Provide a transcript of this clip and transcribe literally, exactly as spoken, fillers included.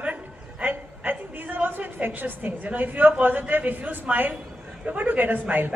And I think these are also infectious things. You know, if you are positive, if you smile, you're going to get a smile back.